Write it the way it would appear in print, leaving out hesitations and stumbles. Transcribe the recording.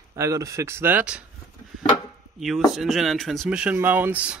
I gotta fix that. Used engine and transmission mounts.